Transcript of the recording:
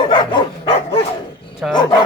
잘.